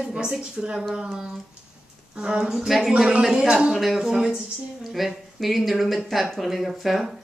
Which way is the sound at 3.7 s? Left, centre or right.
Centre.